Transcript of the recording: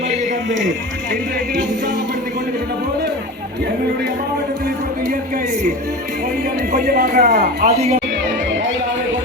வந்து இன்றைய தினம் உற்சாகப்படுத்திக் கொண்டிருக்கின்ற போது எங்களுடைய மாவட்டத்தில் இப்பொழுது இயற்கை கொஞ்சம் கொஞ்சமாக அதிகம்.